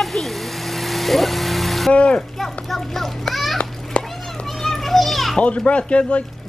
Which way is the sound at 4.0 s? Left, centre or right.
Left.